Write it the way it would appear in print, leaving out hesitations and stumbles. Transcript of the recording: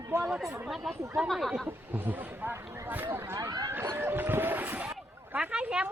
บ่เราต้องมัดว่าถูกบ่ไม่ ปลาไข่แหม